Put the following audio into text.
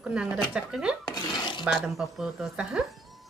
కున్నాం కదా చక్కగా బాదం పప్పుతో సహా.